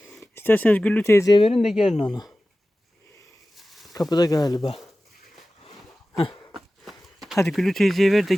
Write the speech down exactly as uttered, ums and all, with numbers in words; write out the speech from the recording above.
İsterseniz Güllü teyzeye verin de gelin onu. Kapıda galiba. Heh. Hadi Güllü teyzeye ver de.